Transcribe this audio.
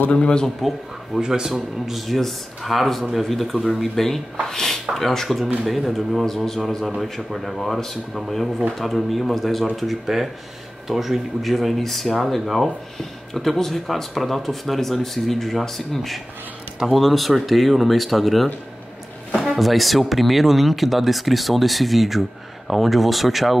Vou dormir mais um pouco. Hoje vai ser um dos dias raros na minha vida que eu dormi bem. Eu acho que eu dormi bem, né? Dormi umas 11 horas da noite, acordei agora, 5 da manhã. Vou voltar a dormir umas 10 horas, tô de pé. Então hoje o dia vai iniciar legal. Eu tenho alguns recados pra dar, eu tô finalizando esse vídeo já. Seguinte, tá rolando sorteio no meu Instagram. Vai ser o primeiro link da descrição desse vídeo, onde eu vou sortear.